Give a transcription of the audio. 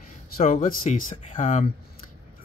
So let's see.